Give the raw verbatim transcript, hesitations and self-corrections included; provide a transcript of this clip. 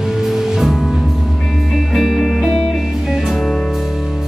(no speech)